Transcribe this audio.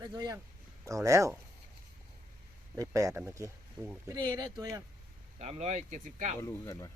ได้ตัวยัง เอาแล้ว ได้8อ่ะเมื่อกี้วิ่งเมื่อกี้ พี่เดได้ตัวยัง 379 บ่รู้คือกันวะ